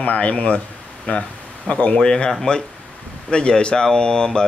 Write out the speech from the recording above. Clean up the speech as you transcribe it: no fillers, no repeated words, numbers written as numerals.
Mài nha mọi người nè, nó còn nguyên ha, mới nó về sau bể.